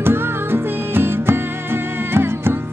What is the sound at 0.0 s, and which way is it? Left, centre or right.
Music, right.